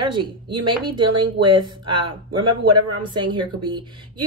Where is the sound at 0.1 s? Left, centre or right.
Centre.